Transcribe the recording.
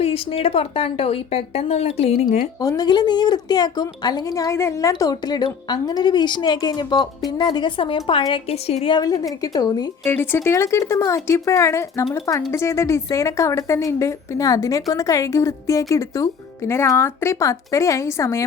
ഭീഷണിയുടെ പുറത്താണ് കേട്ടോ ഈ പെട്ടെന്നുള്ള ക്ലീനിങ്. ഒന്നുകിൽ നീ വൃത്തിയാക്കും, അല്ലെങ്കിൽ ഞാൻ ഇതെല്ലാം തോട്ടിലിടും. അങ്ങനെ ഒരു ഭീഷണിയായി കഴിഞ്ഞപ്പോൾ പിന്നെ അധിക സമയം പാഴാക്കിയ ശരിയാവില്ലെന്ന് എനിക്ക് തോന്നി. ചെടിച്ചട്ടികളൊക്കെ എടുത്ത് മാറ്റിയപ്പോഴാണ് നമ്മൾ പണ്ട് ചെയ്ത ഡിസൈനൊക്കെ അവിടെ തന്നെ ഉണ്ട്. പിന്നെ അതിനെയൊക്കെ ഒന്ന് കഴുകി വൃത്തിയാക്കി എടുത്തു. പിന്നെ രാത്രി 10:30 സമയം.